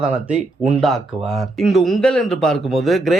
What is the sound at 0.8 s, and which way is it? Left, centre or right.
Speech, centre.